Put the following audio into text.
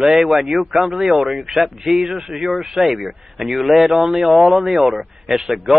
When you come to the altar and accept Jesus as your Savior, and you lay it all on the altar, it's the